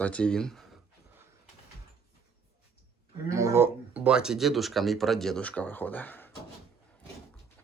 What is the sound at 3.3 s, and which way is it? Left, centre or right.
Speech, centre.